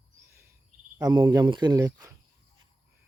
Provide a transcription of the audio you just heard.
9 โมงยังไม่ขึ้นเลย